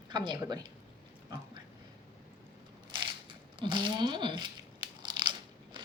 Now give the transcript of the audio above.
คำใหญ่โพดบ่นี่ เอามา